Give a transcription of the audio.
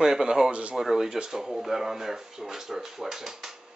Clamping the hose is literally just to hold that on there so when it starts flexing.